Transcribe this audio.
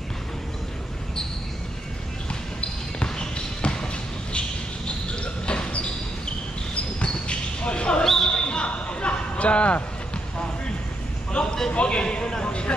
Cha.